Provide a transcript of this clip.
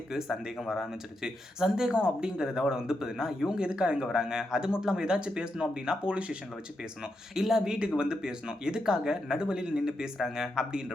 சந்தேகம் வர ஆரம்பிச்சிருச்சு. சந்தேகம் அப்படிங்கிறதோட வந்து பார்த்தீங்கன்னா, இவங்க எதுக்காக இங்க வராங்க? அது மட்டும் இல்லாம ஏதாச்சும் பேசணும் அப்படின்னா போலீஸ் ஸ்டேஷன்ல வச்சு பேசணும். இல்ல வீட்டுக்கு வந்து பேசணும். எதுக்காக நடுவழியில நின்னு பேசுறாங்க அப்படின்ற.